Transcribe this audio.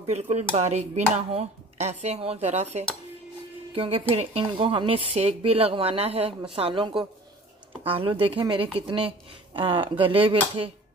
बिल्कुल बारीक भी ना हो, ऐसे हो ज़रा से, क्योंकि फिर इनको हमने सेक भी लगवाना है मसालों को। आलू देखें मेरे कितने गले हुए थे।